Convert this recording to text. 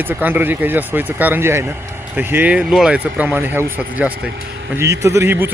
कांढरं जे काही जास्त व्हायचं कारण जे आहे ना, तर हे लोळायचं प्रमाण ह्या ऊसाचं जास्त आहे. म्हणजे इथं जर ही बुच.